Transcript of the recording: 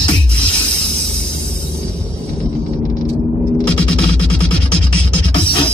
(no speech)